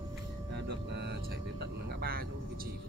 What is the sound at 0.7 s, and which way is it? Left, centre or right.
Vehicle, right.